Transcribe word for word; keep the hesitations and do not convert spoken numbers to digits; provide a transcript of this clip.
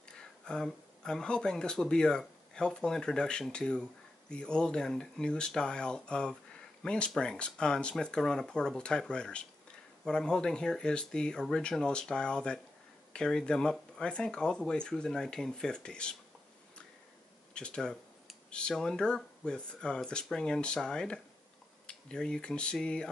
Um, I'm hoping this will be a helpful introduction to the old and new style of mainsprings on Smith Corona portable typewriters. What I'm holding here is the original style that carried them up, I think, all the way through the nineteen fifties. Just a cylinder with uh, the spring inside. There you can see